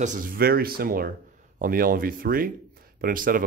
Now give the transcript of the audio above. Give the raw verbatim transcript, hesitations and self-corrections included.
This is very similar on the L M V three, but instead of a